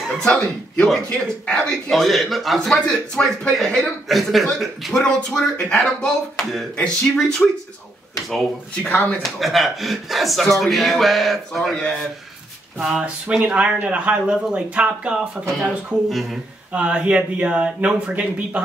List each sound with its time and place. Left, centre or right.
0.2 s speech: centre
8.8 s speech: left
9.2 s speech: centre
12.7 s speech: centre
16.7 s speech: centre